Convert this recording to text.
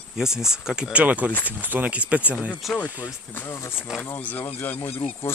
Jesam, jesam. Kakve pčele koristimo? Su to neke specijalne? Kakve pčele koristimo? Evo nas na Novom Zelandu, ja i moj drug.